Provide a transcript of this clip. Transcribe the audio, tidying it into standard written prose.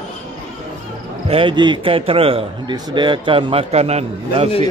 AG Caterer disediakan makanan nasi.